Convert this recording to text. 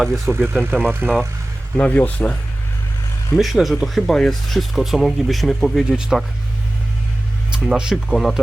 Sobie ten temat na wiosnę. Myślę, że to chyba jest wszystko, co moglibyśmy powiedzieć tak na szybko na temat.